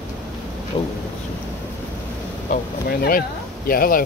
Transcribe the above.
Oh, let's see. Oh, am I in the way? Yeah, hello.